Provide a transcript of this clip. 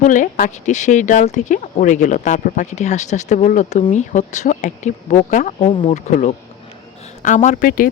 বলে পাখিটি সেই ডাল থেকে উড়ে গেল। তারপর পাখিটি হাসতে হাসতে বলল, তুমি হচ্ছ একটি বোকা ও মূর্খ লোক। আমার পেটে